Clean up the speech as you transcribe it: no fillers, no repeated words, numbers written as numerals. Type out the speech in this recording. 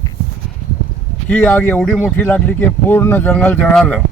ही आग एवढी मोठी लागली की पूर्ण जंगल जळालं.